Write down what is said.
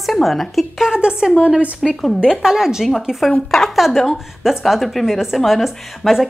Semana, que cada semana eu explico detalhadinho. Aqui foi um catadão das 4 primeiras semanas, mas aqui